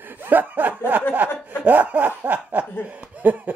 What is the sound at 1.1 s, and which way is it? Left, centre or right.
Chuckle, right.